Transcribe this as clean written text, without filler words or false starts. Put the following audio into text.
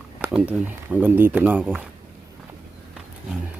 Andun, hanggang dito na ako. Yan.